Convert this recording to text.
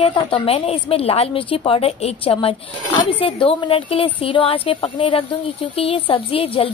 था तो मैंने इसमें लाल मिर्ची पाउडर 1 चम्मच। अब इसे 2 मिनट के लिए सीरो आंच पे पकने रख दूंगी, क्योंकि ये सब्जी जल्दी।